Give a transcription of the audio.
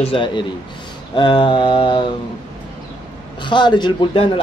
الجزائري. خارج البلدان.